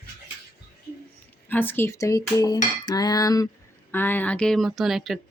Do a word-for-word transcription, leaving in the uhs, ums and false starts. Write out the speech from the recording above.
আজকে ইফতারিতে আয়ান আগের মতন একটা।